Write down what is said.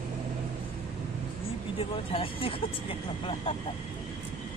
কি পিঠে করে ঠেলাঠেলি করছে কেন?